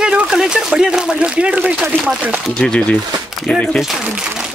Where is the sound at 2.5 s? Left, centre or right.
Centre.